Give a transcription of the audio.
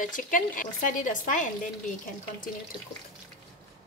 The chicken, we'll set it aside and then we can continue to cook.